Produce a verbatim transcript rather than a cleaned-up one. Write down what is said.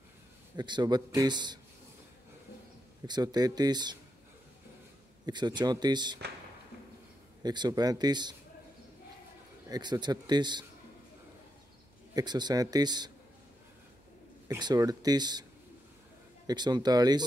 एक सौ बत्तीस, एक सौ तैंतीस, एक सौ चौंतीस, एक सौ पैंतीस, एक सौ छत्तीस, एक सौ सैंतीस, एक सौ अड़तीस, एक सौ उनतालीस।